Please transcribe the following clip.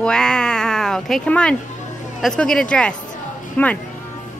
Wow. Okay, come on. Let's go get a dress. Come on.